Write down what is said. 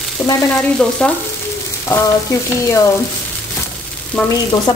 तो मैं बना रही हूँ डोसा, क्योंकि मम्मी डोसा।